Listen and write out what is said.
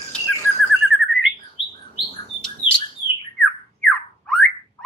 (no speech)